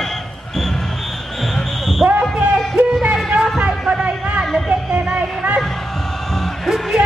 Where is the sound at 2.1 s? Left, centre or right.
Right.